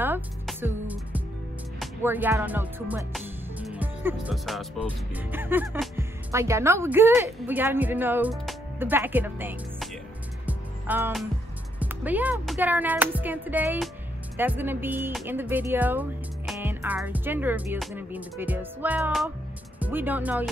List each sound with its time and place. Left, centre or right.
0.0 s music: centre
11.8 s speech: centre